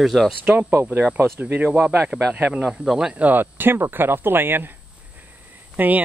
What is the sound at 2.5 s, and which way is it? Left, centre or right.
Speech, centre.